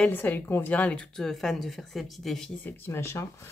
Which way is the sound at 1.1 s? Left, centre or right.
Centre.